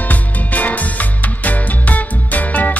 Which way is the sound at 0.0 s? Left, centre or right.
Left.